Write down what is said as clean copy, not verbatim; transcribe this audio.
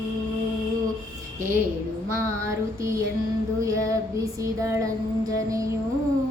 ಏಳು ಮಾರುತಿ ಎಂದು ಎಬ್ಬಿಸಿದಳಂಜನೆಯು.